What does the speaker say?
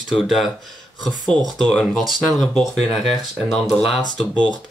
Toe, daar gevolgd door een wat snellere bocht weer naar rechts en dan de laatste bocht.